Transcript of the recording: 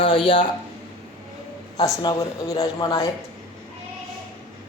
या आसनावर विराजमान आहेत.